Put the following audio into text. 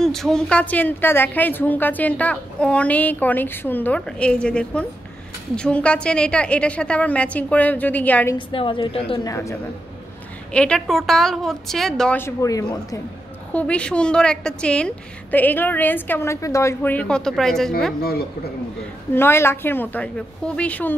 ঝুমকা চেনটা দেখাই, ঝুমকা চেনটা অনেক অনেক সুন্দর। এই যে দেখুন ঝুমকা চেন, এটার সাথে আবার ম্যাচিং করে যদি ইয়াররিংস নেওয়া যায়, এটা তো নেওয়া যাবে। এটা টোটাল হচ্ছে 10 ভরির মধ্যে, খুবই সুন্দর একটা চেন। তো এগুলোর রেঞ্জ কেমন আসবে? 10 ভরির কত প্রাইস আসবে? 9 লক্ষ টাকার মতো। 9 লাখের মতো আসবে। খুবই সুন্দর।